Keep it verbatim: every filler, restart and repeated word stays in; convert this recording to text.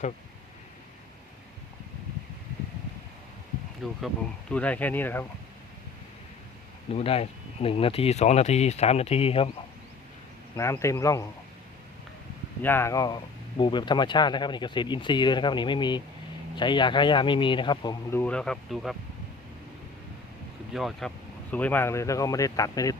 ครับ ดูครับผมดูได้แค่นี้แหละครับ ดูได้หนึ่งนาทีสองนาทีสามนาทีครับ น้ำเต็มร่อง หญ้าก็ปลูกแบบธรรมชาตินะครับนี่เกษตรอินทรีย์เลยนะครับนี่ไม่มีใช้ยาฆ่าหญ้าไม่มีนะครับ ผมดูแล้วครับดูครับ สุดยอดครับสวยมากเลยแล้วก็ไม่ได้ตัดไม่ได้